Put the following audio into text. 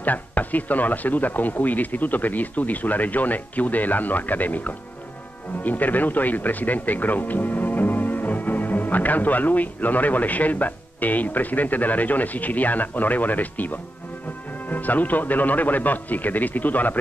Assistono alla seduta con cui l'Istituto per gli Studi sulla Regione chiude l'anno accademico. Intervenuto il presidente Gronchi. Accanto a lui l'onorevole Scelba e il presidente della Regione siciliana, onorevole Restivo. Saluto dell'onorevole Bozzi, che dell'Istituto alla